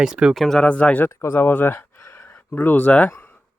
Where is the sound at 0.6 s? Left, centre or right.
Left.